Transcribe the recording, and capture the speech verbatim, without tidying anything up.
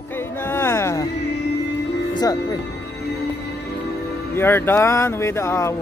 Okay na. Isa, wait. We are done with our